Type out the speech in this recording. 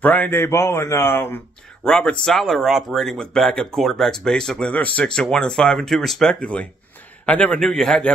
Brian Daboll and Robert Saleh are operating with backup quarterbacks, basically. They're 6-1 and 5-2, respectively. I never knew you had to have